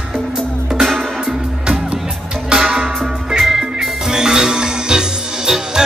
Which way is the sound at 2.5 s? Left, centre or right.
Right.